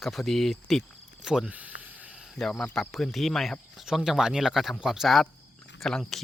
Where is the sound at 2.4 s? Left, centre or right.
Centre.